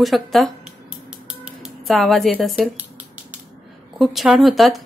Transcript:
शकता, आवाज येत असेल, खूप छान होतात.